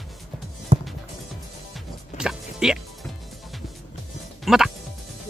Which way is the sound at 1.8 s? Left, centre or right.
Centre.